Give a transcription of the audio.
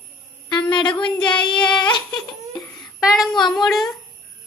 അമ്മയുടെ കുഞ്ചായിയേ, പിണങ്ങുവോ അമ്മോട്?